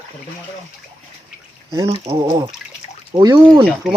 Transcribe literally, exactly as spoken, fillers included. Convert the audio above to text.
Ayun oh. Oo, oh, oh. Oh, yun.